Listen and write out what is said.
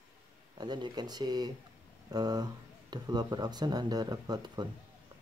And then you can see developer option under about phone.